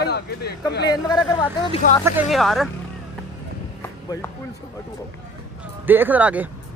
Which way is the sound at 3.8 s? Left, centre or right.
Centre.